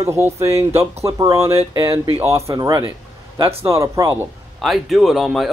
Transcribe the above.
The whole thing, dump Klipper on it, and be off and running. That's not a problem. I do it on my